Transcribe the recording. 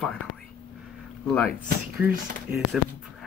Finally, Lightseekers is a